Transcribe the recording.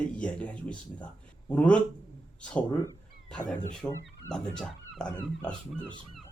이야기를 해주고 있습니다. 오늘은 서울을 바다의 도시로 만들자라는 말씀을 드렸습니다.